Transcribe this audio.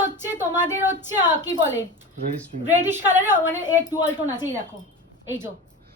হচ্ছে তোমাদের হচ্ছে কি বলে, রেডিশ কালারে, মানে এক ডুয়াল টোন আছে। এই দেখো, এই যে।